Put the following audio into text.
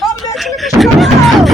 মেয়ে ছেলেকে।